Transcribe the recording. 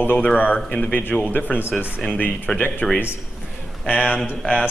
Although there are individual differences in the trajectories. And as